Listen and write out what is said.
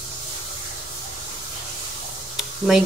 My